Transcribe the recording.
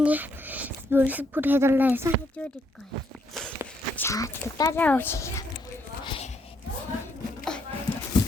물스프레 해달라 해서 해드릴 거예요. 자, 저 따라오세요.